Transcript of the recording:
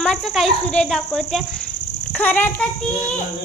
मामाचं काही सूर्य दाखवते. खरं तर ती.